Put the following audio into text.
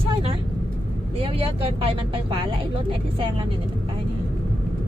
ใช่นะ เลี้ยวเยอะเกินไปมันไปขวาและไอ้รถเนี่ยที่แซงเราเนี่ยมันไปเนี่ย